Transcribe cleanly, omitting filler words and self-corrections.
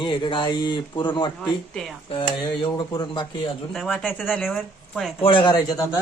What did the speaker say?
इकडे आई पुरण वाटती. वाटते. तर हे एवढं पुरण बाकी आहे अजून. आता वाटायचं झाल्यावर पोळ्या. पोळ्या करायच्यात आता.